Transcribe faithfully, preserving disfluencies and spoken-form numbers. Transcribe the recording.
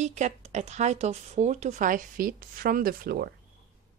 Be kept at height of four to five feet from the floor.